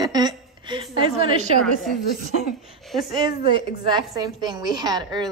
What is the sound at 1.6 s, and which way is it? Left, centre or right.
Speech, centre.